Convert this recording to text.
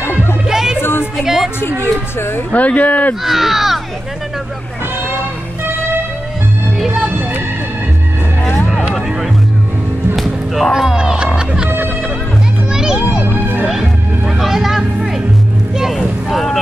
Again. Someone's been watching you two. Again. No, no, no, Do you love me? Yes, I love you very much. That's what he did. Am I allowed three? Yes. Four.